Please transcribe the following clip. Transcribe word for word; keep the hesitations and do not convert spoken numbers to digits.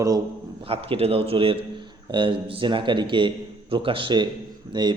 করো, হাত কেটে দাও চোরের, জেনাকারীকে প্রকাশ্যে।